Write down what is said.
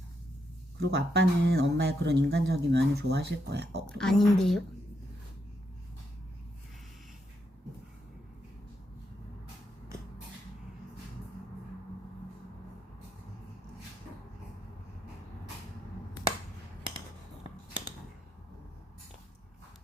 그리고 아빠는 엄마의 그런 인간적인 면을 좋아하실 거야. 어, 아닌데요.